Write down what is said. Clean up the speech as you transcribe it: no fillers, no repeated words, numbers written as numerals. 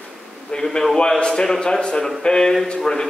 They may wild stereotypes, 7 page, ready.